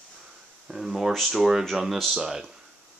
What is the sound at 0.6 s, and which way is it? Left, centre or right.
Speech, centre.